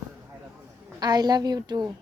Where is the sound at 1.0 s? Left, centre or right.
Right.